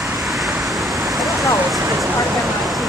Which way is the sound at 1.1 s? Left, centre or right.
Centre.